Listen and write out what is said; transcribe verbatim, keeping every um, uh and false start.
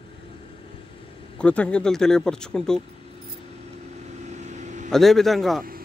కృతజ్ఞతలు తెలియపరచుకుంటూ, అదేవిధంగా.